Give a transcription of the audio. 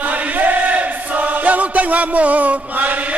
Eu não tenho amor.